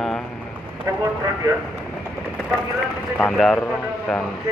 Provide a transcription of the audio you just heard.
Standar dan.